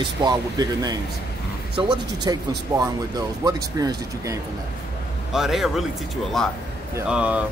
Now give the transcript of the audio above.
Spar with bigger names. So what did you take from sparring with those? What experience did you gain from that? They really teach you a lot. Yeah.